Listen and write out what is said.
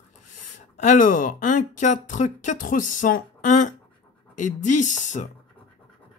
Alors, 1, 4, 401 et 10.